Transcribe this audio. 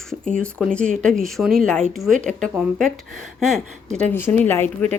Use করে নিচ্ছি, যেটা ভীষণই লাইট ওয়েট একটা কম্প্যাক্ট, হ্যাঁ, যেটা ভীষণই লাইট ওয়েট।